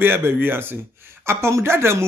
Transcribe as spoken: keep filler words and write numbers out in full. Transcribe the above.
Aba wiase. Apam Dada mu.